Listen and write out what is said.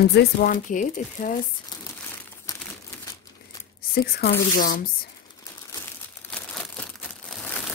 And this one kit, it has 600 grams.